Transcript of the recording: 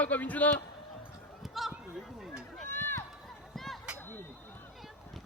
할까 민준아?